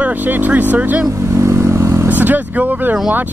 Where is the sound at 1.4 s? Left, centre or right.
Right.